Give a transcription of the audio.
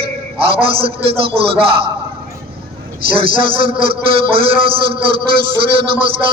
आबा सकटेचा मुलगा शीर्षासन करतोय, मयुरासन करतोय, सूर्य नमस्कार.